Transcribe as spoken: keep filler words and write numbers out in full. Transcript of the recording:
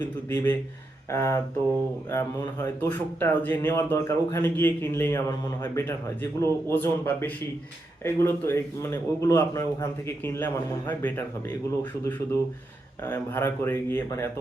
কিন্তু দিবে। তো মনে হয় তোষকটা যে নেওয়ার দরকার, ওখানে গিয়ে কিনলেই আমার মনে হয় বেটার হয়। যেগুলো ওজন বা বেশি, এগুলো তো মানে ওগুলো আপনার ওখান থেকে কিনলে আমার মনে হয় বেটার হবে। এগুলো শুধু শুধু ভাড়া করে গিয়ে মানে এত।